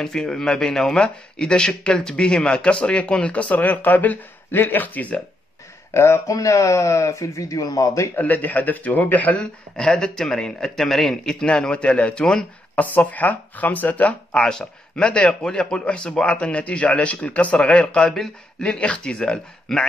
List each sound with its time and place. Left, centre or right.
0.0 s speech: centre; by 5.1 s left
5.9 s speech: left
8.2 s speech: left
9.4 s speech: centre
11.4 s speech: centre
12.7 s speech: left
14.4 s speech: centre